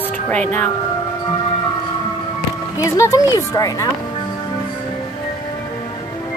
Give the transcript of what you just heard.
Right now. He is not amused right now.